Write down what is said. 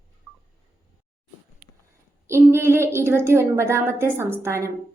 ഇന്ത്യയിലെ 29-ാമത്തെ സംസ്ഥാനം?